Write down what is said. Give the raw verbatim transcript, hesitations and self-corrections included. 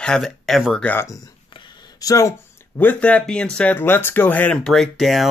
have ever gotten. So, with that being said, let's go ahead and break down.